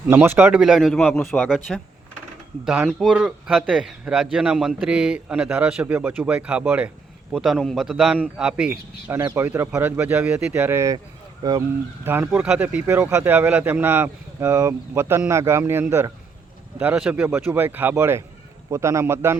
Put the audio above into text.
નમસ્કાર, dB live ન્યૂઝમાં આપનું સ્વાગત છે. ધાનપુર ખાતે રાજ્યના મંત્રી અને ધારાસભ્ય બચુભાઈ ખાબડે પોતાનું મતદાન આપી અને પવિત્ર ફરજ બજાવી હતી, ત્યારે ધાનપુર ખાતે પીપેરો ખાતે આવેલા તેમના વતનના ગામની અંદર ધારાસભ્ય બચુભાઈ ખાબડે પોતાના મતદાન